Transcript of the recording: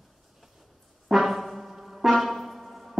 (no speech)